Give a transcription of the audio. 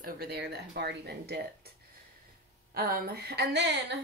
Over there that have already been dipped. And then